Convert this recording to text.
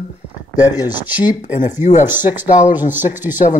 That is cheap, and if you have $6.67